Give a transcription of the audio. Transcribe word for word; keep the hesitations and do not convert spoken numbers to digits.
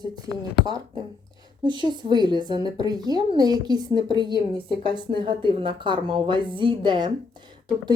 Цінні карти. Ну, щось вилізе неприємне, якісь неприємність, якась негативна карма у вас зійде. Тобто.